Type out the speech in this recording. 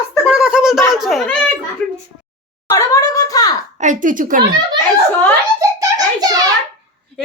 আস্তে করে কথা বলতে বলছে। বড় বড় কথা। এই তুই চুপ কর না। এই শোন, এই শোন।